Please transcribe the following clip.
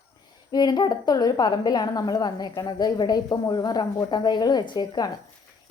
വീടിന്റെ അടുത്തുള്ളൊരു പറമ്പിലാണ് നമ്മൾ വന്നേക്കണത്. ഇവിടെ ഇപ്പോൾ മുഴുവൻ റംബൂട്ടാൻ തൈകൾ വെച്ചേക്കാണ്.